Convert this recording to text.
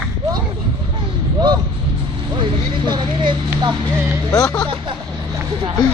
Oy, naginit na, naginit.